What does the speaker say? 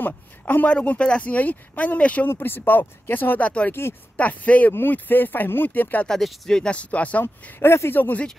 Arrumaram algum pedacinho aí, mas não mexeu no principal, que essa rotatória aqui tá feia, muito feia, faz muito tempo que ela tá desse jeito nessa situação. Eu já fiz alguns vídeos.